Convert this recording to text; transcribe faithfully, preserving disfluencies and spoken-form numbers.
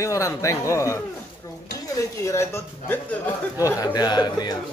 Ini orang tank kok. Rugi ngene iki ra entuk duit. Tuh kandhane.